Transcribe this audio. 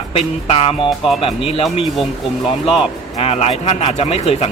เป็นตามอกแบบนี้แล้วมีวงกลมล้อมรอบหลายท่านอาจจะไม่เคยสัง